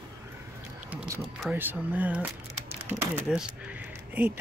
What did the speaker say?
There's no price on that. There it is.